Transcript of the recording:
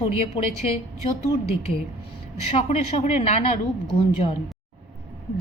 ছড়িয়ে পড়েছে চতুর্দিকে। শহরে শহরে নানা রূপ গুঞ্জন।